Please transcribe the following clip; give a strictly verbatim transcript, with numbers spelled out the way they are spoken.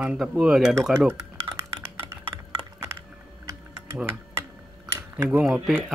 Mantap, wah diaduk-aduk. Wah. Ini gue ngopi.